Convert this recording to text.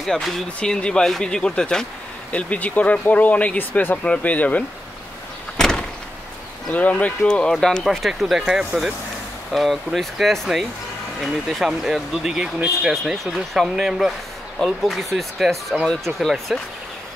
আপনি যদি সিএনজি বা এলপিজি করতে চান, এলপিজি করার পরও অনেক স্পেস আপনারা পেয়ে যাবেন। বন্ধুরা, আমরা একটু ডান পাশটা একটু দেখাই আপনাদের। কোনো স্ক্র্যাচ নেই এমনিতে, সামনে দুদিকেই কোনো স্ক্র্যাচ নেই, শুধু সামনে আমরা অল্প কিছু স্ক্র্যাচ আমাদের চোখে লাগছে।